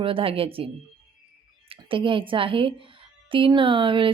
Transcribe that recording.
धाग्याची ते घ्यायचं आहे. 3 वेळेस.